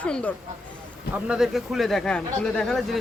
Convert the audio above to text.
সুন্দর। আপনাদেরকে খুলে দেখায়, আমি খুলে দেখালে জিনিস।